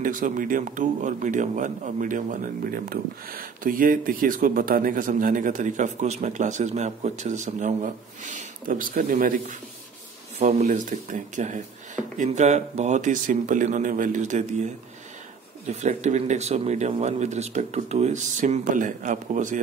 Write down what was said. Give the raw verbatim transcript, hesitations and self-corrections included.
Index of medium two और medium one और medium one and medium two. तो ये देखिए, इसको बताने का, समझाने का तरीका ऑफकोर्स मैं क्लासेस में आपको अच्छे से समझाऊंगा। तो अब इसका न्यूमेरिक फॉर्मूलेज देखते हैं क्या है इनका। बहुत ही सिंपल इन्होंने वैल्यूज दे दी है। Refractive index of medium one with respect to two is simple है, आपको बस ये।